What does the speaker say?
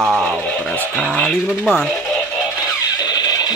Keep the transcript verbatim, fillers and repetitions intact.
Keren sekali teman-teman.